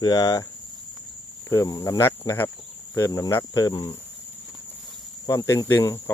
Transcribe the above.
พื่อ เพิ่มน้ำหนักนะครับ เพิ่มน้ำหนักเพิ่ม ความตึงๆ